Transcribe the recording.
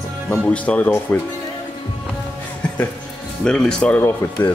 Remember, we started off with, literally started off with this.